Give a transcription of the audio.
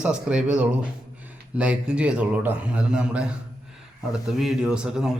Subscribe ചെയ്തോളൂ, ലൈക്കും ചെയ്തോളൂ കേട്ടോ. എന്നാലും നമ്മുടെ അടുത്ത വീഡിയോസൊക്കെ നമുക്ക്.